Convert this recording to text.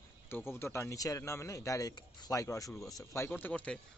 তো কবুতরটা নিচের নামে নেই, ডাইরেক্ট ফ্লাই করা শুরু করছে। ফ্লাই করতে করতে